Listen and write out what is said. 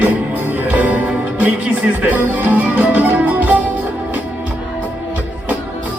İlki sizde.